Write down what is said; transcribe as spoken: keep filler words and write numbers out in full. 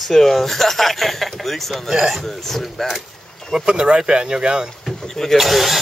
To, uh, Luke's on that has to swim back. We're putting the rope out and you're going. You go first.